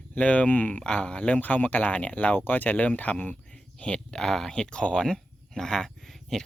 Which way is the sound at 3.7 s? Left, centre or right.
Left.